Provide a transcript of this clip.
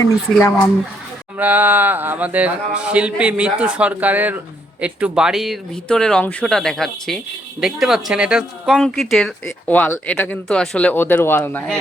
নিছিলাম আমি। আমরা আমাদের শিল্পী মিতু সরকারের একটু বাড়ির ভিতরের অংশটা দেখাচ্ছি। দেখতে পাচ্ছেন এটা কংক্রিটের ওয়াল, এটা কিন্তু আসলে ওদের ওয়াল না।